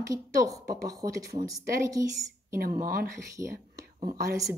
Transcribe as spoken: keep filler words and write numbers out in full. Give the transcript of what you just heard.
Dankie tog, Papa God het vir ons sterretjies en 'n maan gegee om alles 'n.